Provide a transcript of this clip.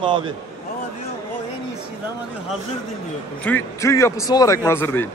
Mavi. Ama diyor o en iyisiydi ama diyor hazır değil diyor. Tüy yapısı olarak mı hazır değil?